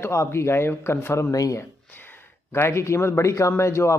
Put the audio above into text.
तो आपकी गाय कंफर्म नहीं है। गाय की कीमत बड़ी कम है जो।